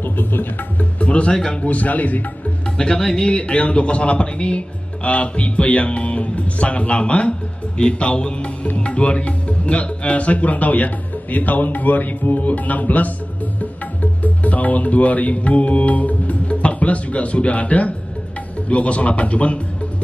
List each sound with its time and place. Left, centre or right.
0.0 s music: left
0.9 s music: left
1.3 s speech: left
1.6 s speech: left
2.8 s speech: centre
3.3 s speech: left
14.2 s speech: left